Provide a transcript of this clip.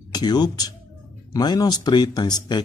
cubed minus 3 times x.